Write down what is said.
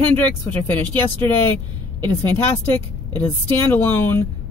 Hendrix, which I finished yesterday. It is fantastic. It is standalone.